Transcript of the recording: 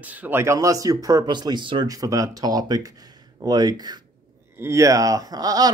Like, unless you purposely search for that topic, like, yeah, I